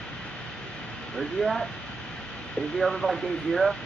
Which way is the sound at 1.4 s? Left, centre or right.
Centre.